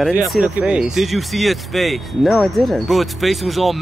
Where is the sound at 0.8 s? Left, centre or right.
Centre.